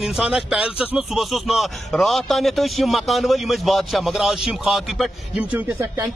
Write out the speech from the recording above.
انسان آسہِ پیلسس منٛز، صُبحس اوس نار، راتھ تانٮ۪تھ ٲسۍ یِم مکان وٲلۍ، یِم ٲسۍ بادشاہ، مگر آز چھِ یِم خاکہِ پٮ۪ٹھ، یِم چھِ وٕنکیٚس یتھ ٹینٹ۔